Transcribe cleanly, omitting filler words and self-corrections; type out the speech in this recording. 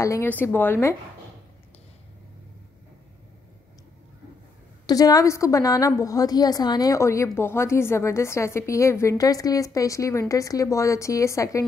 डालेंगे उसी बॉल में। तो जनाब इसको बनाना बहुत ही आसान है और ये बहुत ही ज़बरदस्त रेसिपी है विंटर्स के लिए, स्पेशली विंटर्स के लिए बहुत अच्छी है। सेकंड।